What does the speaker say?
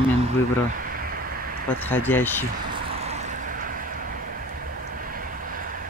Выбрал подходящий.